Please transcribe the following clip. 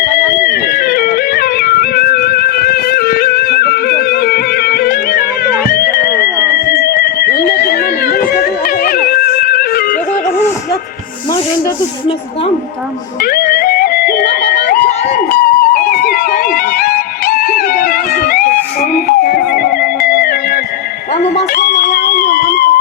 Önde dur lan. Koy kafana yat. Ma önde dur düşmesin, tamam mı? Tamam. Lan babanı çağırayım mı? Babasını çağırayım mı? İçeri ben Lan o masanın ayağını.